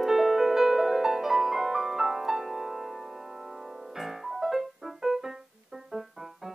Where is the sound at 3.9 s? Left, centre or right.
Centre.